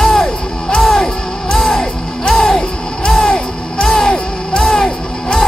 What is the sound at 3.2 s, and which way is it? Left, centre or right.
Music, left.